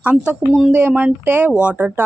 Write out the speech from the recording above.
అంతకు ముందు ఏమంటే వాటర్.